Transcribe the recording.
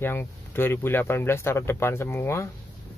Yang 2018 taruh depan semua.